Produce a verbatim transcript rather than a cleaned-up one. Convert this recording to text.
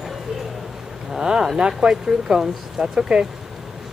Ah, not quite through the cones. That's okay.